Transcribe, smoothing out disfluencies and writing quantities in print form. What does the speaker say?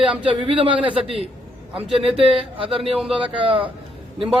आमच्या विविध मागण्यासाठी आमचे नेते आदरणीय ओमदादा निंबाळकर.